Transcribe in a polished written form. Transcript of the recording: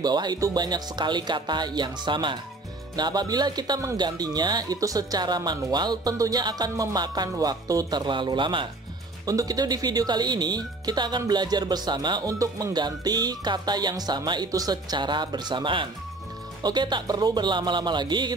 Bawah itu banyak sekali kata yang sama. Nah, apabila kita menggantinya itu secara manual, tentunya akan memakan waktu terlalu lama. Untuk itu di video kali ini, kita akan belajar bersama untuk mengganti kata yang sama itu secara bersamaan. Oke, tak perlu berlama-lama lagi.